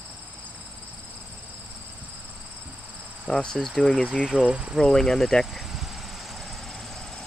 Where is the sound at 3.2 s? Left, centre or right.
Centre.